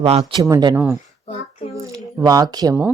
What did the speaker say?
వాక్యముండెను. వాక్యము.